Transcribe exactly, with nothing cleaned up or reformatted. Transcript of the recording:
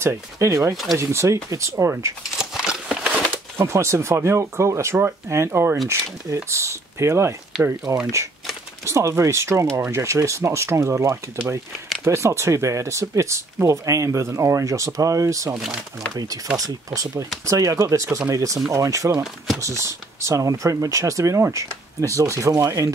T. Anyway, as you can see, it's orange. one point seven five mil, cool, that's right. And orange, it's P L A, very orange. It's not a very strong orange actually, it's not as strong as I'd like it to be, but it's not too bad. It's, it's more of amber than orange, I suppose. I don't know, am I being too fussy, possibly. So yeah, I got this because I needed some orange filament. This is something I want to print which has to be an orange. And this is obviously for my Ender.